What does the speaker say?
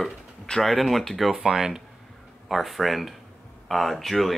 Dryden went to go find our friend Julian.